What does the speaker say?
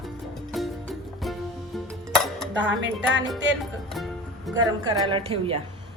10 मिनटं आणि तेल गरम करायला ठेवूया.